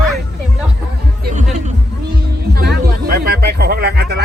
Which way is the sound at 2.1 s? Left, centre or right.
Right.